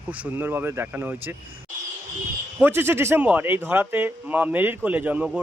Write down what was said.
খুব সুন্দরভাবে দেখানো হয়েছে। 25শে ডিসেম্বর এই ধরাতে মা মেরির কোলে জন্মগ্রহণ।